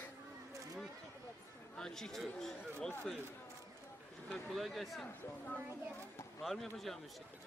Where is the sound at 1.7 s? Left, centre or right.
Centre.